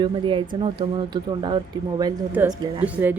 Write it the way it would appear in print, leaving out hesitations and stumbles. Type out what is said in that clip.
मध्ये यायचं नव्हतं म्हणून तो तोंडावरती मोबाईल धरून बसलेला. दुसऱ्या.